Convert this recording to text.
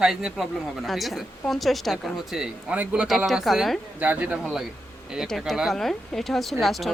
Size নিয়ে problem হবে না, ঠিক আছে? 50 টাকা। তারপর হচ্ছে এই অনেকগুলো কালার আছে, যার যেটা ভালো লাগে। এই একটা কালার, এটা হচ্ছে লাস্ট।